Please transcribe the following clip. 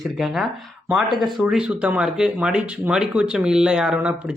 இருக்காங்க. மாட்டுக்கு சுழி சுத்தமாக இருக்குது. மடிக்கூச்சம் இல்லை. யார் வேணால் பிடிச்சி.